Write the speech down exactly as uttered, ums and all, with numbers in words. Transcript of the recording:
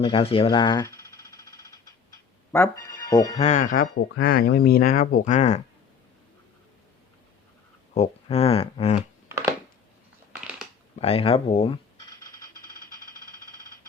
ไม่การเสียเวลา ปั๊บหกห้าครับหกห้ายังไม่มีนะครับหกห้า หกห้าอ่ะ ไปครับผม